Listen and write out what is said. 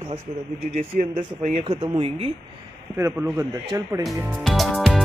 घास बता जो जैसी अंदर सफाइयाँ ख़त्म होंगी फिर अपन लोग अंदर चल पड़ेंगे।